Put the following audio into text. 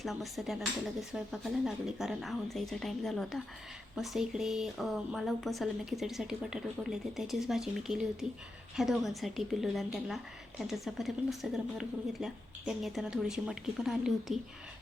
मस्त त्यानंतर लगेच स्वयंपाकाला लागले, कारण आहोंचा यायचा टाईम झाला होता. मस्त इकडे मला उपवासाला मी खिचडीसाठी बटाटे उकडले होते, त्याचीच भाजी मी केली होती ह्या दोघांसाठी, पिल्लूला आणि त्यांना. त्यांच्या चपात्या पण मस्त गरम गरम करून घेतल्या. त्यांनी येताना थोडीशी मटकी पण आणली होती.